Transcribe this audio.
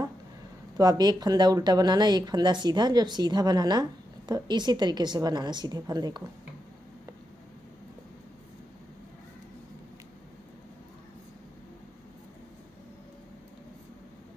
तो आप एक फंदा उल्टा बनाना, एक फंदा सीधा। जब सीधा बनाना तो इसी तरीके से बनाना सीधे फंदे को।